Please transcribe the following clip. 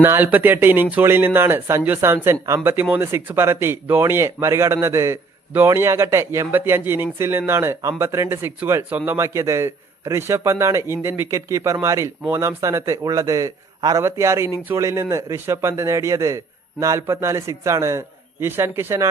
48 ഇന്നിംഗ്സുകളിൽ നിന്നാണ് സഞ്ജു സാംസൺ 53 സിക്സ് പറത്തി ധോണിയെ മറികടന്നത്. ധോണിയാകട്ടെ 85 ഇന്നിംഗ്സിൽ നിന്നാണ് 52 സിക്സുകൾ സ്വന്തമാക്കിയത്. ഋഷഭ് പന്താണ് ഇന്ത്യൻ വിക്കറ്റ് കീപ്പർമാരിൽ മൂന്നാം സ്ഥാനത്ത് ഉള്ളത്. 66 ഇന്നിംഗ്സുകളിൽ നിന്ന് ഋഷഭ് പന്ത് നേടിയത് 44 സിക്സാണ്. ഇഷാൻ കിഷൻ.